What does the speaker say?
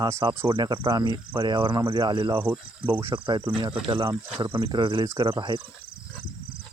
हा साप सोडण्याकरता आम्ही पर्यावरणामध्ये आलेलो आहोत. बघू शकताय तुम्ही, आता त्याला आमचे सर्पमित्र रिलीज करत आहेत.